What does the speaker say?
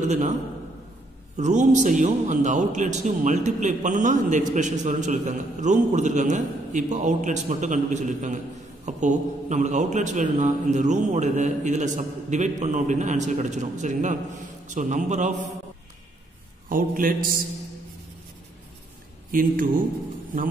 வருதுன்னா ரூம்ஸையும் அந்த அவுட்லெட்ஸையும் மல்டிப்ளை பண்ணுனா இந்த எக்ஸ்பிரஷன்ஸ் வரும்னு சொல்லியிருக்காங்க. ரூம் கொடுத்துருக்காங்க, இப்போ அவுட்லெட்ஸ் மட்டும் கண்டுபிடிக்க சொல்லியிருக்காங்க. அப்போது நம்மளுக்கு அவுட்லெட்ஸ் வேணும்னா இந்த ரூமோட இதை இதில் டிவைட் பண்ணோம் அப்படின்னா ஆன்சர் கிடச்சிரும். சரிங்களா? So number of outlets into